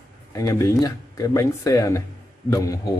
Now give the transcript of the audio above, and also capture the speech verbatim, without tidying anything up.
Anh em để ý nhá, cái bánh xe này, đồng hồ.